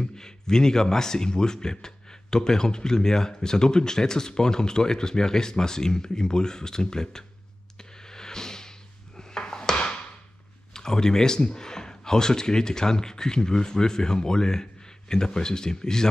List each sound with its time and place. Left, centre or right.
0.0 s speech: left
8.1 s a sound: left
10.7 s speech: left